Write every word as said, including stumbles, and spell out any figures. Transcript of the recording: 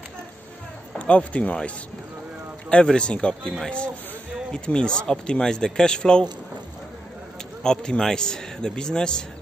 Optimize. Everything optimize. It means optimize the cash flow, optimize the business.